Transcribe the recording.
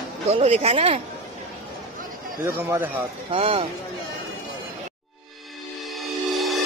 दोनों दिखाना। ये देखो हमारे हाथ। हाँ।